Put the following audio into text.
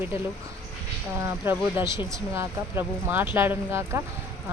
బిడ్డలు ప్రభు దర్శించును గాక, ప్రభు మాట్లాడును గాక.